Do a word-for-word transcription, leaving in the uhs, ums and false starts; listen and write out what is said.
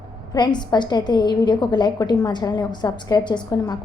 Friends, first అయితే ఈ వీడియోకి ఒక లైక్ కొట్టి మా ఛానల్ని ఒక సబ్స్క్రైబ్ చేసుకొని మాకు.